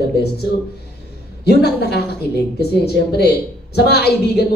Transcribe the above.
The best. So, yun ang nakakakilig. Kasi syempre, sa mga kaibigan mo,